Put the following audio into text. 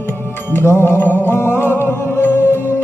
गावातले.